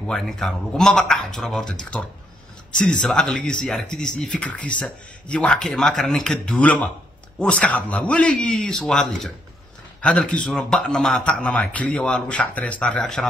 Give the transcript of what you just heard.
Waay ninkaan lagumaba dhex jiraba horta dictor sidiisaba aqligiisa iyo aragtidiisa iyo fikirkiisa iyo waxa ka imaan kara ninka duulama. Wuu iska hadlaa, weligiis wuu hadli jiray, hadalkiisuna ba'na maaha, ta'na maaha, keliya waa lagu shactireystaa reaction.